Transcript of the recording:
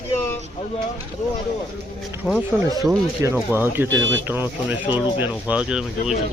316 રૂપિયાનો ભાવ થયો છે. તમે 316 રૂપિયાનો ભાવ છે, તમે જોઈ શકો.